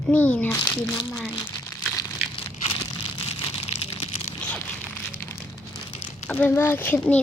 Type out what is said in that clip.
นี่นะดินน้ำมัน เอาเป็นว่าคลิปนี้